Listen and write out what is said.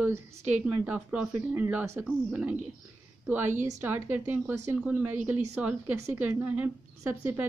Statement of profit and loss account बनाएंगे। तो आइए स्टार्ट करते हैं क्वेश्चन को न्यूमेरिकली सॉल्व कैसे करना है। सबसे पहले।